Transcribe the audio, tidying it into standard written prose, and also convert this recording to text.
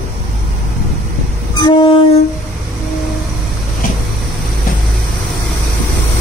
(no speech)